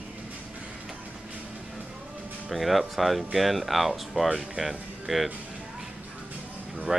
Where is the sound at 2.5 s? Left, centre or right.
Centre.